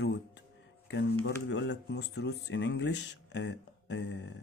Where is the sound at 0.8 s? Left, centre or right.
Left.